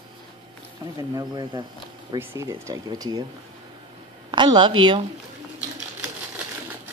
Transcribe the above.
I don't even know where the receipt is. Did I give it to you? I love you.